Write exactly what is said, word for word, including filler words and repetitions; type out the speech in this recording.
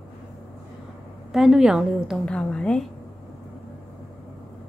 ပန်းနုရောင်လေးကိုသုံးထားပါတယ်။